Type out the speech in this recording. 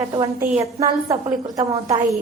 అటువంటి యత్నాలు సఫలీకృతమవుతాయి.